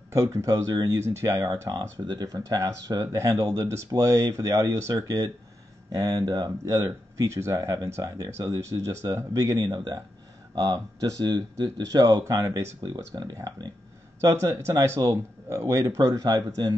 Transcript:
Code Composer and using TiRTOS for the different tasks to handle the display for the audio circuit and the other features that I have inside there. So this is just a beginning of that, just to show kind of basically what's going to be happening. So it's a nice little way to prototype within